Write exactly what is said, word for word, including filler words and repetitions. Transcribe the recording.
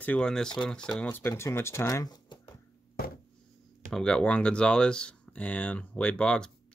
Two on this one, so we won't spend too much time. We've got Juan Gonzalez and Wade Boggs.